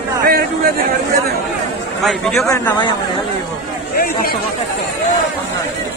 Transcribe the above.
ভাই ভিডিও করেন না ভাই, আমাদের।